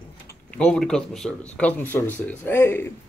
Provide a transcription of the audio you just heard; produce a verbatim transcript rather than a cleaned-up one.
Go over to customer service. Customer service says, hey,